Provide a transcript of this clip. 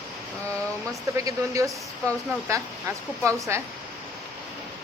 मस्तपैकी 2 दिवस पाऊस नव्हता, आज खूप पाऊस आहे.